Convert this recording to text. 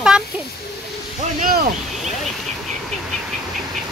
Pumpkin. Oh no!